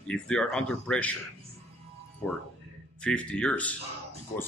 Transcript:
If they are under pressure for 50 years because